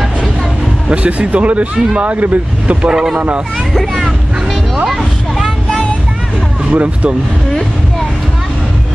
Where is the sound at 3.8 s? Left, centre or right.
Centre.